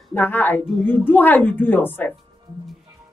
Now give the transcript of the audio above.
Na how I do. You do how you do yourself.